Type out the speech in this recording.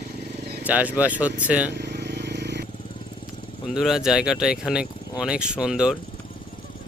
চাষবাস হচ্ছে। বন্ধুরা, জায়গাটা এখানে অনেক সুন্দর।